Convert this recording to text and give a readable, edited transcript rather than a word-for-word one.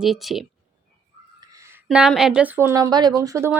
দিচ্ছি। নাম, address, phone number এবং শুধুমাত্র।